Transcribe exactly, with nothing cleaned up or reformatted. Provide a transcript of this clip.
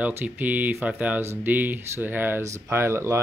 L T P five thousand D, so it has the pilot light.